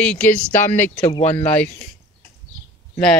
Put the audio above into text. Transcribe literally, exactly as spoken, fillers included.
He gets Dominic to one life. No.